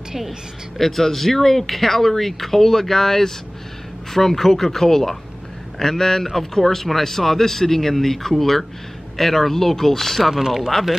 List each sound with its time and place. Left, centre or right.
0.7 s speech: centre
10.3 s speech: centre